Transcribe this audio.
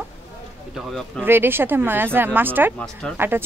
এটা হবে আপনার রেডের সাথে মাস্টার্ড, আর।